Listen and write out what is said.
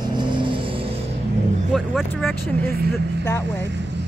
What direction is that way?